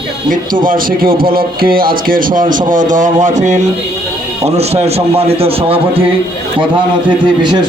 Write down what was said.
মৃত্যুবার্ষিকী উপলক্ষে আজকের স্মরণসভা দোয়া মাহফিল অনুষ্ঠানের সম্মানিত সভাপতি, প্রধান অতিথি, বিশেষ।